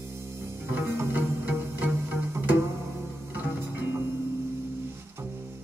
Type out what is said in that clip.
(no speech)